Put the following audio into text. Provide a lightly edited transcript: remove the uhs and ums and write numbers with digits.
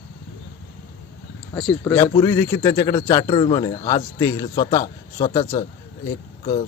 अशीच प्रगती. यापूर्वी देखील त्यांच्याकडे चार्टर विमान आहे. आज ते स्वतःचं एक.